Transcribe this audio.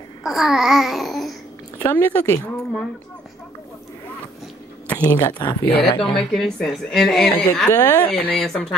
Show me your cookie. Oh my. He ain't got time for y'all. Yeah, that don't make any sense. And is it good? And sometimes.